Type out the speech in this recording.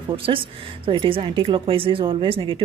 Forces. So it is anti-clockwise is always negative.